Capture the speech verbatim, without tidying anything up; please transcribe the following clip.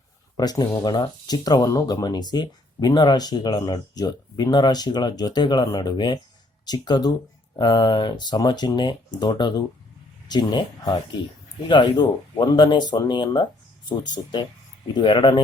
ಪ್ರಶ್ನೆ ಹೋಗೋಣ. ಚಿತ್ರವನ್ನು ಗಮನಿಸಿ. ಭಿನ್ನರಾಶಿಗಳ ನಡ್ ಜೊ ಭಿನ್ನರಾಶಿಗಳ ಜೊತೆಗಳ ನಡುವೆ ಚಿಕ್ಕದು ಆ, ಸಮಚಿಹ್ನೆ, ದೊಡ್ಡದು ಚಿಹ್ನೆ ಹಾಕಿ. ಈಗ ಇದು ಒಂದನೇ ಸೊನ್ನೆಯನ್ನು ಸೂಚಿಸುತ್ತೆ, ಇದು ಎರಡನೇ.